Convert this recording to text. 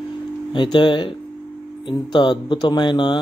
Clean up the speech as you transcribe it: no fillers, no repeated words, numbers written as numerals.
అయితే ఇంత అద్భుతమైన